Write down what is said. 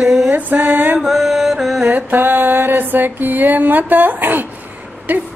से भरतार सकिए मता।